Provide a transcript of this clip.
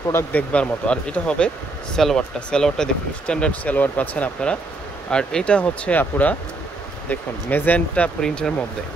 Product দেখবার মতো। আর এটা হবে সালোয়ারটা, সালোয়ারটা দেখুন স্ট্যান্ডার্ড সালোয়ার পাচ্ছেন আপনারা। আর এটা হচ্ছে আপুরা দেখুন মেজেন্টা প্রিন্টের মধ্যে।